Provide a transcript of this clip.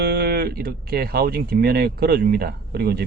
이렇게 하우징 뒷면에 걸어줍니다. 그리고 이제